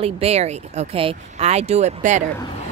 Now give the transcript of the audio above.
Berry, okay? I do it better.